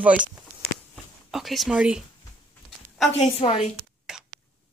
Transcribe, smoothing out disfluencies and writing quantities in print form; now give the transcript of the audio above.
Voice. Okay, Smarty. Okay, Smarty.